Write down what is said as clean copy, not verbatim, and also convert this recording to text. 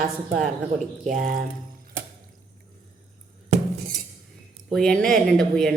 Glass പാർന്ന് കുടിക്കാം. പുയണ്ണ് വരുന്നുണ്ട്, പുയണ്ണ്.